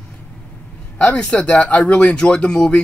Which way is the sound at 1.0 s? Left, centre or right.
Left.